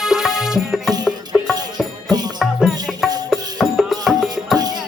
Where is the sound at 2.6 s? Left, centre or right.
Centre.